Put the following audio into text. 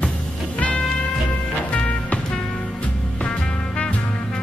(no speech)